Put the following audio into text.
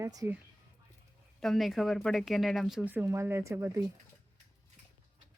છીએ. તમને ખબર પડે કેનેડામાં શું શું મળે છે બધું.